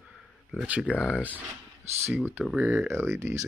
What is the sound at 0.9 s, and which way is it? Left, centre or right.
Speech, left.